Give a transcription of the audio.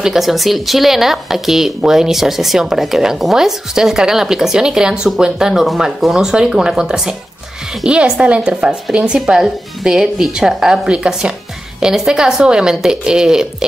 Aplicación chilena. Aquí voy a iniciar sesión para que vean cómo es. Ustedes descargan la aplicación y crean su cuenta normal con un usuario y con una contraseña. Y esta es la interfaz principal de dicha aplicación. En este caso, obviamente,